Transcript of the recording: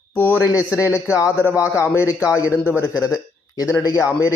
போரில் இஸ்ரேலுக்கு ஆதரவாக அமெரிக்கா இருந்து வருகிறது. இதனிடையே